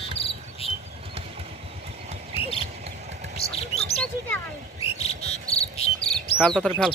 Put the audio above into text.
Fail তাড়াতাড়ি fail.